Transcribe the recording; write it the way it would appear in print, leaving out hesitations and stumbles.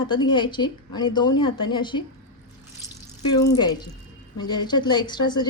हातात घ्यायची आणि दोन्ही हाताने अशी पिळून घ्यायची, म्हणजे याच्यातलं एक्स्ट्राचं जे.